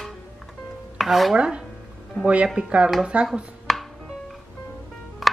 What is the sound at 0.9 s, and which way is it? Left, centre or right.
Chopping, centre.